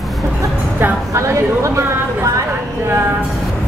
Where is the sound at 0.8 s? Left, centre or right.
Right.